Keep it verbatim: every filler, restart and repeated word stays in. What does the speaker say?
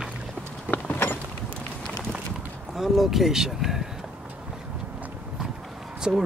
On location. So we're